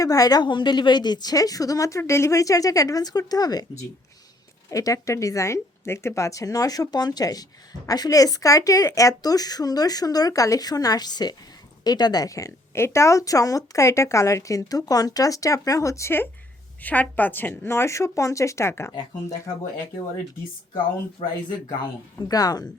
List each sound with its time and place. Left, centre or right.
0.0 s speech: left
16.8 s a woman's voice: centre
18.9 s speech: left
21.2 s speech: left
22.3 s speech: left